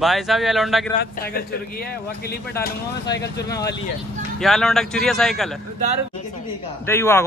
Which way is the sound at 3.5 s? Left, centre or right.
Centre.